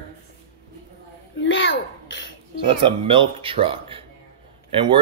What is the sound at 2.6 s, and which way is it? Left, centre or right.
A man's voice, centre.